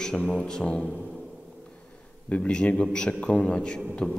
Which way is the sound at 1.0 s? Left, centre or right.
Centre.